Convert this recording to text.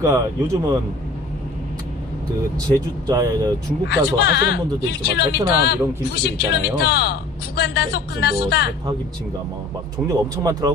그러니까 요즘은 그 제주, 중국 가서 하시는 분들도 있지만 베트남 이런 김치들 있잖아요. 90km 구간 단속 끝났수다. 뭐 대파김치인가 막 종류가 엄청 많더라고.